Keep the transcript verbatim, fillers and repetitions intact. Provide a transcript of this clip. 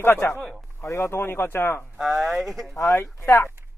ニカちゃん。ありがとう、ニカちゃん。はい。はい、来た。